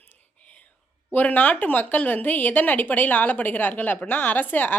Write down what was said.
ஒரு நாட்டு மக்கள் வந்து எதன் அடிப்படையில் ஆளப்படுகிறார்கள் அப்படின்னா அரசு.